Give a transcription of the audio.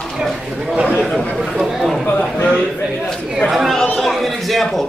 I'll tell you an example.